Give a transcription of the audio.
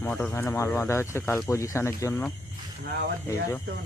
Motor ভ্যানে মাল বাঁধা হচ্ছে কাল পজিশনের জন্য। এই যে।